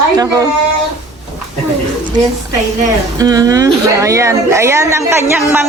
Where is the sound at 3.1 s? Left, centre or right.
Centre.